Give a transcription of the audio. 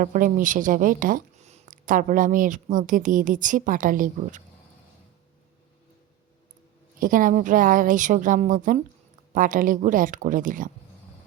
তারপরে মিশে যাবে এটা। তারপরে আমি এর মধ্যে দিয়ে দিচ্ছি পাটালি গুড়। এখানে আমি প্রায় 250 গ্রাম মতন পাটালি গুড় অ্যাড করে দিলাম।